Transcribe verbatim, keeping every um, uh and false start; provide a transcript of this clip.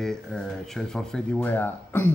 Eh, c'è il forfait di Weah.